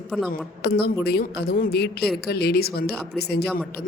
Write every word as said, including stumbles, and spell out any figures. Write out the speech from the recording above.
பண்ணால் மட்டும்தான் முடியும். அதுவும் வீட்டில் இருக்க லேடிஸ் வந்து அப்படி செஞ்சால் மட்டும்தான்.